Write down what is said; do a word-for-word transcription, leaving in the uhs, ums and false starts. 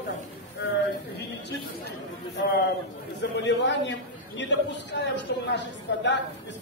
Э, генетических э, заболеваниям, не допускаем, чтобы в наших складах.